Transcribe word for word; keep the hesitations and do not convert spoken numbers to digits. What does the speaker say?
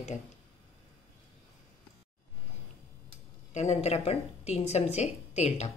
त्यात. त्यानंतर आपण तीन चमचे तेल टाकू.